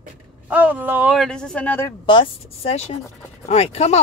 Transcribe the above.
Oh, Lord, is this another bust session? All right, come on.